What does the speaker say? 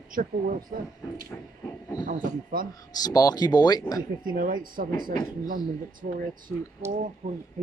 Triple Wilster. That one's having fun. Sparky boy. 1508 Southern service from London Victoria to 4.